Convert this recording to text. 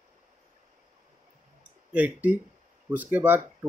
80, उसके बाद।